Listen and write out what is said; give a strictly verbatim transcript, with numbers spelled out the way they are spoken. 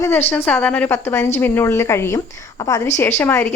ദർശനം സാധാരണ ഒരു പത്ത് പതിനഞ്ച് മിനിറ്റിനുള്ളിൽ കഴിയും. അപ്പോൾ അതിന് ശേഷമായിരിക്കും.